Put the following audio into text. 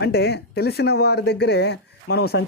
అంటే తెలిసిన వారి దగ్గరే మనం.